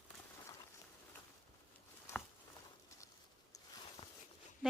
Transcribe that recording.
ได